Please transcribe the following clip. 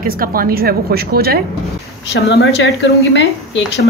इसका पानी जो है वो खुश्क हो जाए। शिमला मिर्च ऐड करूँगी मैं, एक शिमला।